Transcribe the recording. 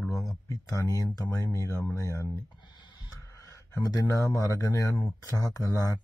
පුළුවන්. අපි තනියෙන් තමයි මේ ගමන යන්නේ. හැමදෙනාම අරගෙන යන්න උත්සාහ කළාට.